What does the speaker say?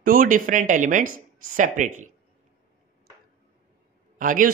Two different elements separately. आगे।